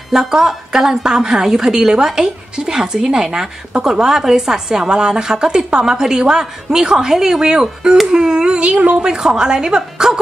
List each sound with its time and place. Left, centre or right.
0.1 s a woman's voice: centre; by 9.0 s right
9.0 s a woman's voice: centre